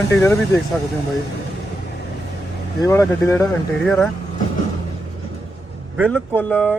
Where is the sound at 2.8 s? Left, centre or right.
Centre.